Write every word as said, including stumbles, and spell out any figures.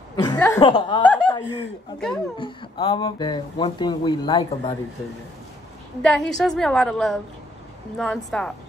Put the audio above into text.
I thought you, I thought you, um, that one thing we like about each other. That he shows me a lot of love, nonstop.